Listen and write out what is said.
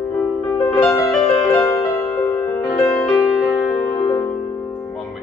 One which